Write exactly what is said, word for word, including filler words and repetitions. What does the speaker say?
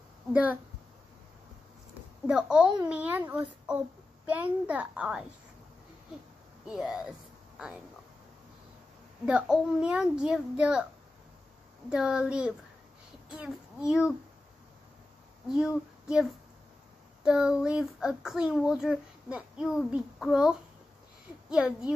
The the old man was opening the eyes. Yes, I know. The old man give the the leaf. If you you give the leaf a clean water, then you will be grow. If you.